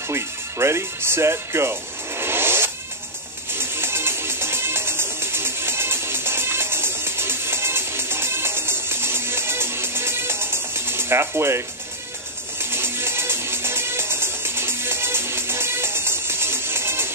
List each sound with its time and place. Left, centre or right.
0.1 s speech: right
3.5 s music: right